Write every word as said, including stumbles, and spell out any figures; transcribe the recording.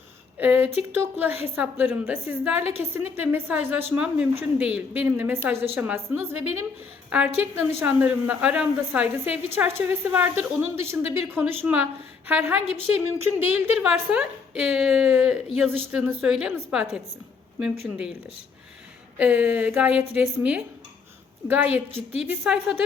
E, TikTok'la hesaplarımda sizlerle kesinlikle mesajlaşmam mümkün değil. Benimle mesajlaşamazsınız ve benim erkek danışanlarımla aramda saygı sevgi çerçevesi vardır. Onun dışında bir konuşma, herhangi bir şey mümkün değildir. Varsa e, yazıştığını söyleyen ispat etsin. Mümkün değildir. E, gayet resmi, gayet ciddi bir sayfadır.